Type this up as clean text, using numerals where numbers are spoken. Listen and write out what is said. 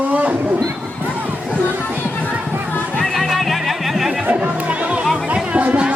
ไป